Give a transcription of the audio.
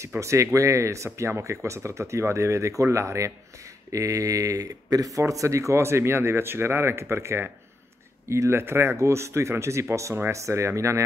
Si prosegue, sappiamo che questa trattativa deve decollare e per forza di cose il Milan deve accelerare, anche perché il 3 agosto i francesi possono essere a Milanello.